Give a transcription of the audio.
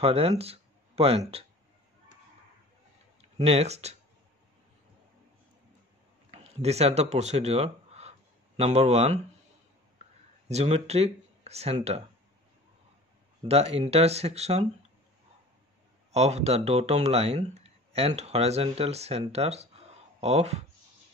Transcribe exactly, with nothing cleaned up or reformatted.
Reference point. Next, these are the procedure. Number one, geometric center. The intersection of the datum line and horizontal centers of.